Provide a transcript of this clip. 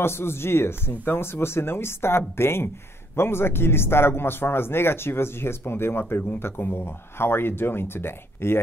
Nossos dias. Então, se você não está bem, vamos aqui listar algumas formas negativas de responder uma pergunta como "How are you doing today?" E